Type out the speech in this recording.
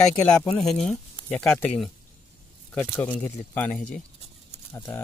काय केलं आपण ह्यानी या कात्रीने कट करून घेतलीत पानं ह्याची. आता.